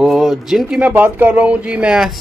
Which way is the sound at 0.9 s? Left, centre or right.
Right.